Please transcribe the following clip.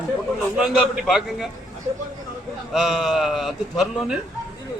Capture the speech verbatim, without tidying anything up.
కూటమిలో ఉన్నాం కాబట్టి భాగంగా ఆ, అతి త్వరలోనే.